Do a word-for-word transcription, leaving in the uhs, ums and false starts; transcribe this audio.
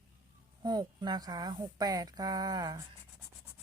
หกนะคะหกแปดค่ะ